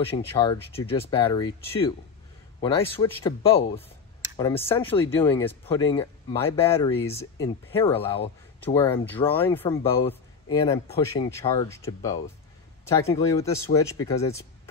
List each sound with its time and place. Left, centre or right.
0.0 s speech: centre